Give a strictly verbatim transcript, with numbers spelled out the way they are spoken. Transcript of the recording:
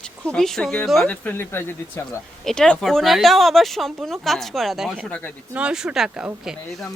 খুবই সুন্দর। Budget friendly প্রাইসে দিচ্ছি আমরা। এটার ওড়নাটাও আবার সম্পূর্ণ কাজ করা দেখেন। নয়শো টাকায় দিচ্ছি। নয়শো টাকা, ওকে। মানে এই দামে।